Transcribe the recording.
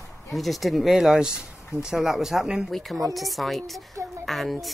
You just didn't realise until that was happening. We come onto site and